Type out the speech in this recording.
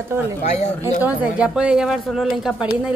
Atole. Vaya, Dios, entonces ya puede llevar solo la incaparina y